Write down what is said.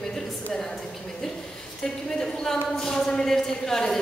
Isı veren tepkimedir. Tepkimede kullandığımız malzemeleri tekrar edelim.